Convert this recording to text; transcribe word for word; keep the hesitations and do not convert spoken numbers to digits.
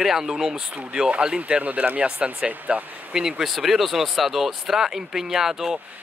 Creando un home studio all'interno della mia stanzetta. Quindi in questo periodo sono stato stra impegnato.